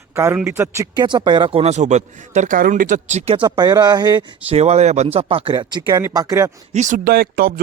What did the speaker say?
कारुंडीचा चिक्क्याचा पैरा कोणासोबत? तर कारुंडीचा चिक्क्याचा पैरा आहे शेवाळ्या बनचा पाखऱ्या. चिक्क्या आणि पाखऱ्या ही सुद्धा एक टॉप.